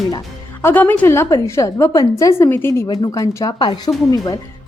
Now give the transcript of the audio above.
मिळणार. आगामी जिल्हा परिषद व पंचायत समिती निवडणुकांच्या पार्श्वभूमीवर.